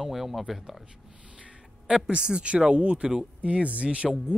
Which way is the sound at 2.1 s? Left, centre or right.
Right.